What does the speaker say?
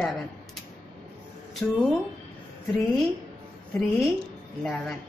11. 2, 3, 3, 11.